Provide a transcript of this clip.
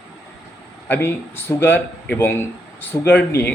আমি সুগার এবং সুগার নিয়ে।